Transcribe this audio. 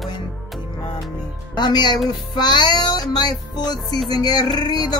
Mommy. Mommy, I will file my footsies and get rid of